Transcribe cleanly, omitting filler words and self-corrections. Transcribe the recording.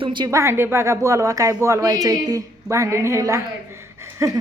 तुमची भांडे बघा, बोलवा काय बोलवायचंय ती भांडी न्यायला.